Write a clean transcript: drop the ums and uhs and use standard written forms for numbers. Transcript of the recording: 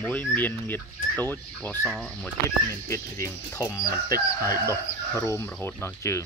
មួយមានមាឌតូចពណ៌ស មួយទៀតមានមាឌរាងធំបន្តិចហើយដុះរោមរហូតដល់ជើង។